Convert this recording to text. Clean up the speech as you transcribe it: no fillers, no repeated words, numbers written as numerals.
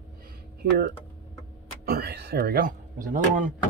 Here. All right, there we go. There's another one.